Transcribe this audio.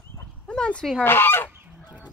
Come on, sweetheart.